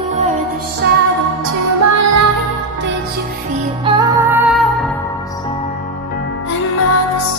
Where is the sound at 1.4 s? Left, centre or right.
Right.